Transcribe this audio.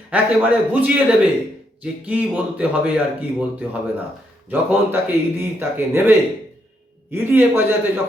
একেবারে বুঝিয়ে দেবে যে কি বলতে হবে আর কি বলতে হবে না। যখন তাকে ইডি তাকে নেবে, ইডি হেফাজতে যখন।